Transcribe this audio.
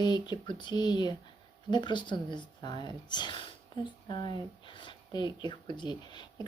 Деякі події вони просто не знають. Не знають деяких подій.